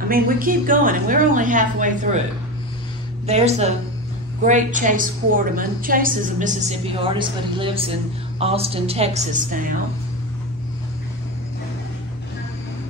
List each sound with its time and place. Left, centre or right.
0.1 s a woman's voice: right
3.3 s a woman's voice: centre